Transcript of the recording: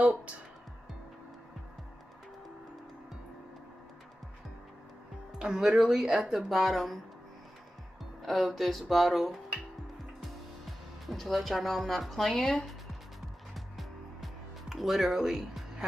I'm literally at the bottom of this bottle. And to let y'all know I'm not playing, literally.